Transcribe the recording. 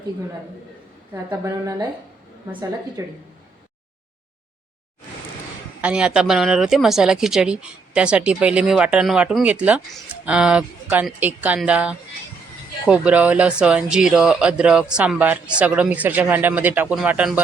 घेऊन आली. तर आता बनवणार आहे मसाला खिचडी. आणि आता बनवणार होते मसाला खिचडी. त्यासाठी पहिले मी वाटण वाटून घेतलं. एक कांदा, खोबरं, लसण, जिरं, अद्रक, सांबार सगळं मिक्सरच्या भांड्यामध्ये टाकून वाटण.